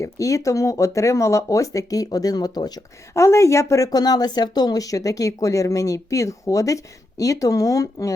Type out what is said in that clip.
І тому отримала ось такий один моточок. Але я переконалася в тому, що такий колір мені підходить, і тому